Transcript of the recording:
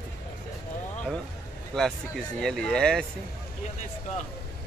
Tá vendo? Classiczinho LS. E é nesse carro?